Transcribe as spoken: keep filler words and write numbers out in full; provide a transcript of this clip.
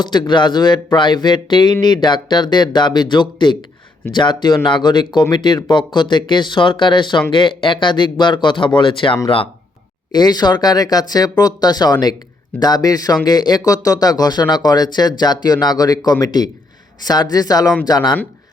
Post graduate private trainee ডাক্তারদের দাবি যৌক্তিক। জাতীয় নাগরিক কমিটির পক্ষ থেকে সরকারের সঙ্গে একাধিকবার কথা বলেছি আমরা। এই সরকারের কাছে প্রত্যাশা অনেক। দাবির সঙ্গে একত্রতা ঘোষণা করেছে জাতীয় নাগরিক কমিটি। সারজিস আলম জানান।